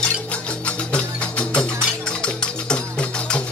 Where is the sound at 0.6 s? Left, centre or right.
Centre.